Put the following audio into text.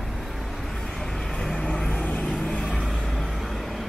(no speech)